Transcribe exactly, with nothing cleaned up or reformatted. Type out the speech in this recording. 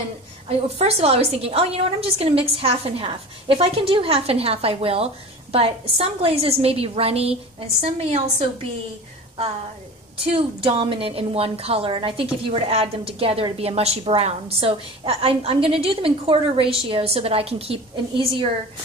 I, first of all, I was thinking, oh, you know what, I'm just gonna mix half and half. If I can do half and half, I will. But some glazes may be runny, and some may also be uh, too dominant in one color. And I think if you were to add them together, it'd be a mushy brown. So I'm, I'm gonna do them in quarter ratios so that I can keep an easier